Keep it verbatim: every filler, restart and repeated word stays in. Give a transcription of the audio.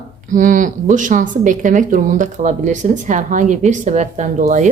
Hmm, bu şansı beklemek durumunda kalabilirsiniz herhangi bir sebepten dolayı.